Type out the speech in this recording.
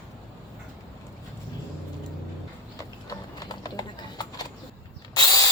ไทยด้วยนะคะ